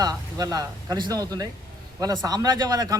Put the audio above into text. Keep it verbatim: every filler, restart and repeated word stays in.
ఇవాళ కలుషితం అవుతున్నాయి. ఇవాళ సామ్రాజ్యవాద.